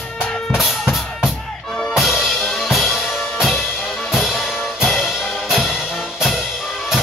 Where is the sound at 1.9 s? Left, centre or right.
Centre.